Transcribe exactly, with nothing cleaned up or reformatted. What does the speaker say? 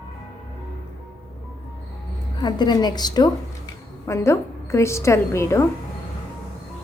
ಅದರ ನೆಕ್ಸ್ಟು ಒಂದು ಕ್ರಿಸ್ಟಲ್ ಬೀಡು.